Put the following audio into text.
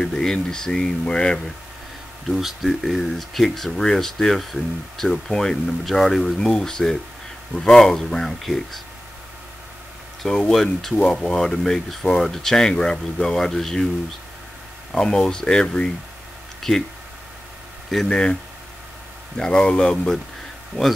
The indie scene, wherever. His kicks are real stiff and to the point, and the majority of his moveset revolves around kicks. So it wasn't too awful hard to make as far as the chain grapples go. I just used almost every kick in there. Not all of them, but ones